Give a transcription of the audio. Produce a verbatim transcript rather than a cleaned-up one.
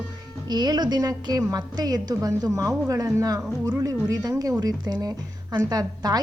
ಏಳು ದಿನಕ್ಕೆ ಮತ್ತೆ ಎದ್ದು ಬಂದು ಮಾವುಗಳನ್ನು ಉರುಳಿ ಉರಿದಂಗೆ ಉರಿತೇನೆ ಅಂತ ತಾಯಿ.